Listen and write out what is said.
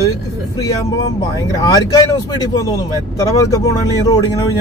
Free ആകുമ്പോ ഭയങ്കര ആർക്കായാലും സ്പീഡിൽ പോകാൻ തോന്നും. എത്ര പതുക്കെ പോകണമെങ്കിലും ഈ റോഡ് ഇങ്ങനെ.